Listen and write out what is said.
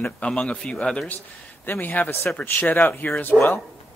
among a few others. Then we have a separate shed out here as well.